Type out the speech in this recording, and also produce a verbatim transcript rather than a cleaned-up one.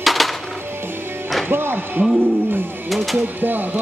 Бам! Вот это да!